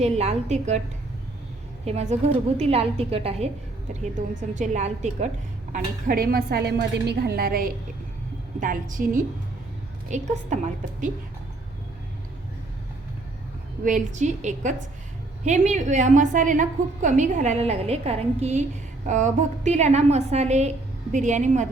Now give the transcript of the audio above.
लाल तिखट, हे माझं घरगुती लाल तिखट आहे, तर हे 2 चमचे लाल तिखट. आणि खडे मसाल्यामध्ये मी घालणार आहे दालचिनी एकच, तमालपत्ती, वेलची एकच. हे मी मसाले ना खूप कमी घालायला लागले, कारण की भक्तीला ना मसाले बिर्याणीमधले.